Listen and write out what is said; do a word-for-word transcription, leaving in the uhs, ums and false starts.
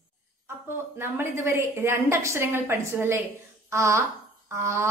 അപ്പോ നമ്മൾ ഇതുവരെ രണ്ടക്ഷരങ്ങൾ പഠിച്ചു അല്ലേ? ആ, ആ.